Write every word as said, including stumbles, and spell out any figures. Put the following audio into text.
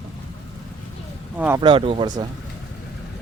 હા, આપણે હટવું પડશે.